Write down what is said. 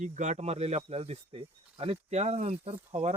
ही गाठ मारलेली आपल्याला दिसते आणि त्यानंतर फवारा.